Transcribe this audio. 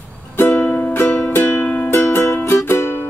(no speech)